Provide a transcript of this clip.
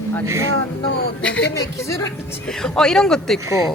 아니야, 너 때문에 기술을. 이런 것도 있고.